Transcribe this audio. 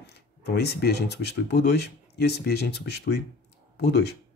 Então, esse b a gente substitui por 2 e esse b a gente substitui por 2.